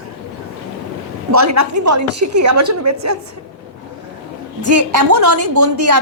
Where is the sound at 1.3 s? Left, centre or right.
Right.